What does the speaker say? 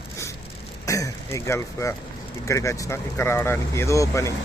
ఈ గల్ఫ్ ఇక్కడికి వచ్చిన ఇక్కడ రావడానికి ఏదో పని.